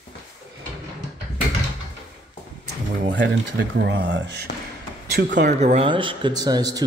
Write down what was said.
And we will head into the garage. Two-car garage, good size two.